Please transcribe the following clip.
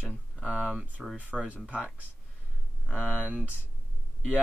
Through frozen packs, and yeah.